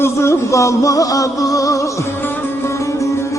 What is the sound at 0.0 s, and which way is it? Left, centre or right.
Music, left.